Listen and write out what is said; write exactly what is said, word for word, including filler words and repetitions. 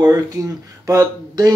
Working, but they.